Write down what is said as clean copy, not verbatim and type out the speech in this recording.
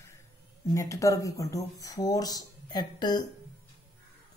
Net torque equal to force at.